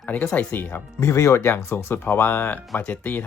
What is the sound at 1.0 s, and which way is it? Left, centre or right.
Speech, left.